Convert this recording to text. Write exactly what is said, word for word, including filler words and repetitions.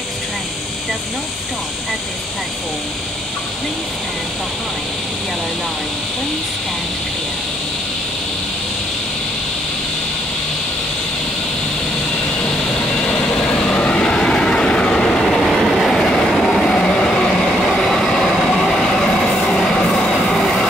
Train does not stop at this platform. Please stand behind the yellow line. Please stand clear.